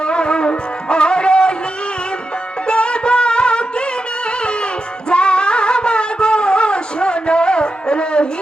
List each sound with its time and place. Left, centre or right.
0.0 s music: left
2.6 s music: left